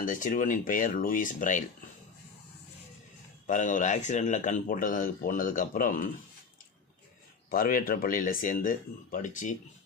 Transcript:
அந்த சிறுவனின் பெயர் லூயிஸ் பிரைல். பாருங்கள், ஒரு ஆக்சிடெண்ட்டில் கண் போனதுக்கப்புறம் பார்வையற்ற பள்ளியில் சேர்ந்து படித்து.